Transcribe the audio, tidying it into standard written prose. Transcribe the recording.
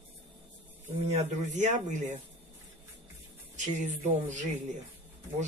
У меня друзья были, через дом жили.